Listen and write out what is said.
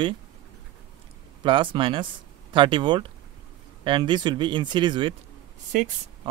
Plus minus 30 volt, and this will be in series with 6.